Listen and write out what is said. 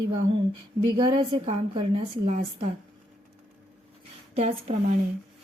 वाहून बिगाऱ्याचे काम करण्यास लाजतात. त्याचप्रमाणे.